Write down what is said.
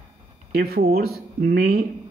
A force may